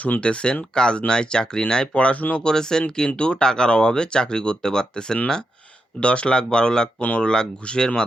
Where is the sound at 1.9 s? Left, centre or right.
Left.